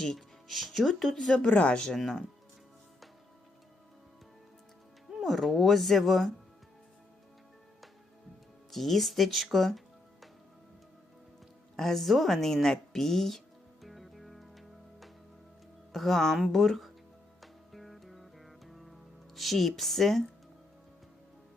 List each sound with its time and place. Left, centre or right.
0.0 s speech: centre
1.3 s speech: left
1.7 s speech: centre
2.0 s speech: centre
5.1 s speech: centre
8.7 s speech: centre
11.8 s speech: centre
13.8 s music: centre
15.9 s speech: centre
17.4 s music: centre